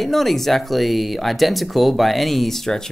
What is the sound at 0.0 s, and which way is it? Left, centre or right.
Speech, centre.